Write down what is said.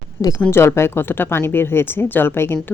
দেখুন জলপাই কতটা পানি বের হয়েছে। জলপাই কিন্তু